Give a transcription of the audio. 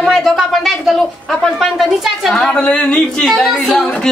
My धोखा अपन राखि देलहुँ, अपन पानि तऽ नीचा चलि। अहाँ तऽ लेलियै नीक चीज।